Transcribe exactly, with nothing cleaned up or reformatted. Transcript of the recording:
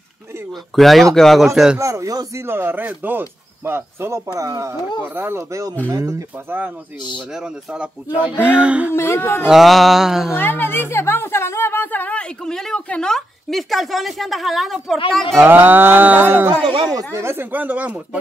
Cuidado, hijo, que va a golpear. Claro, yo sí lo agarré dos. Va, solo para recordar los bellos momentos que pasábamos y ver dónde está la puchaya. Los bellos momentos. Ah. Como él me dice, vamos a la nueva, vamos a la nueva. Y como yo le digo que no, mis calzones se andan jalando por tal. Ah. De vez en cuando vamos, de vez en cuando vamos.